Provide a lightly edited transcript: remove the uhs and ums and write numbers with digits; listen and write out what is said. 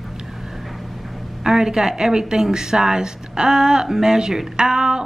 I already got everything sized up, measured out.